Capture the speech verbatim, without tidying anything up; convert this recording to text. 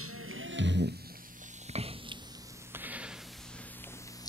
음.